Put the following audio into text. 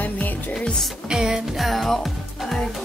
Majors, and now I